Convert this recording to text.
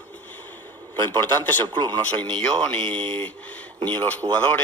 Lo importante es el club, no soy ni yo ni los jugadores.